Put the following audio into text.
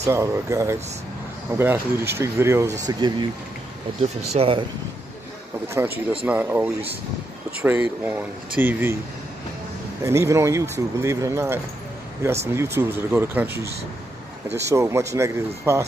Salvador, guys. I'm gonna have to do these street videos just to give you a different side of the country that's not always portrayed on TV and even on YouTube. Believe it or not, we got some YouTubers that go to countries and just show as much negative as possible.